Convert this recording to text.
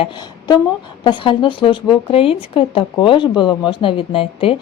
Тому пасхальну службу українською також було можна віднайти.